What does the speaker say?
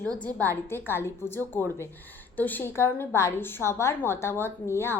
যে বাড়িতে কালী পুজো করবে। তো সেই কারণে বাড়ির সবার মতামত নিয়ে।